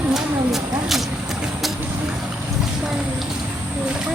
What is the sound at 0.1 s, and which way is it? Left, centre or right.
Vehicle, centre.